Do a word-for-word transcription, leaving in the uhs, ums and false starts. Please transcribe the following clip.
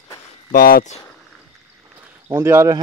But on the other hand,